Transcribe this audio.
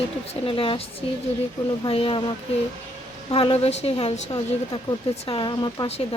YouTube চ্যানেলে আসছি। যদি কোনো ভাইয়া আমাকে ভালোবেসে হেল্প সহযোগিতা করতে চায়, আমার পাশে।